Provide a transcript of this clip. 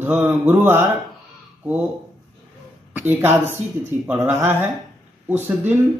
गुरुवार को एकादशी तिथि पड़ रहा है। उस दिन।